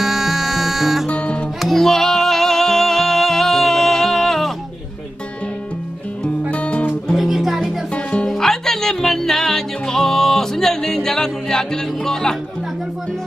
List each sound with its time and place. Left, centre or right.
0.0 s music: centre
1.1 s music: left
1.6 s music: centre
6.5 s music: left
7.2 s music: centre
7.9 s music: left
8.3 s music: centre